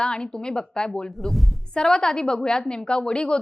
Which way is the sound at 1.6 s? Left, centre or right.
Centre.